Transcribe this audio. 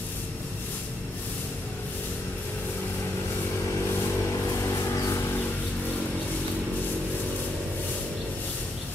(no speech)